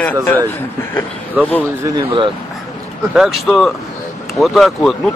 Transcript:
Сказать. Забыл, извини, брат. Так что вот так вот. Ну,